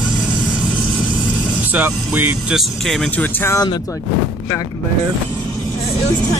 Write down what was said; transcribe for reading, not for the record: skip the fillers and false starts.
So we just came into a town that's like back there. It was